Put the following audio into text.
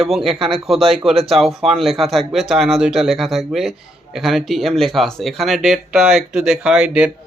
এবং এখানে খোদাই করে চাওফান লেখা থাকবে, চায়না দুইটা লেখা থাকবে, এখানে TM লেখা আছে। এখানে ডেটটা একটু দেখাই, ডেট।